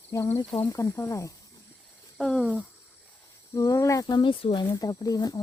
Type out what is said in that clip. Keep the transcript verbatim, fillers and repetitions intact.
ยังไม่พร้อมกันเท่าไหร่ เออ ดูแรกๆแล้วไม่สวยนะแต่พอดีมันออก